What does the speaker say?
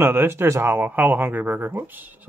No, there's a hollow. Hollow Hungry Burger. Whoops.